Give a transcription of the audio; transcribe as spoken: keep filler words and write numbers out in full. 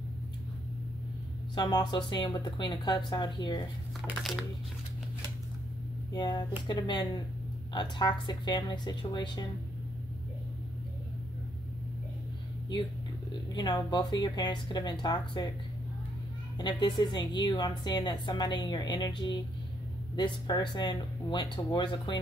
So I'm also seeing with the Queen of Cups out here. Let's see. Yeah, this could have been a toxic family situation. You, you know, both of your parents could have been toxic. And if this isn't you, I'm seeing that somebody in your energy, this person went towards a Queen